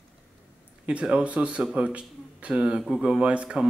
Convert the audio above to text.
It also supports Google Voice.